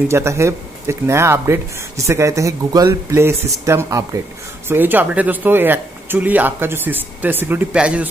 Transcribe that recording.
मिल जाता है एक नया अपडेट जिसे कहते हैं Google Play system update. So ये जो अपडेट है दोस्तों, एक्चुअली आपका जो सिक्योरिटी पैच है।